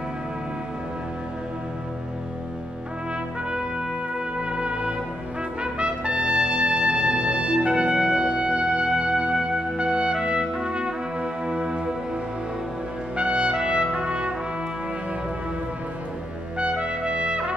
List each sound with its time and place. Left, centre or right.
3.4 s trumpet: right
9.2 s music: centre
10.5 s brass instrument: right
13.1 s trumpet: right
13.9 s brass instrument: right
16.5 s trumpet: right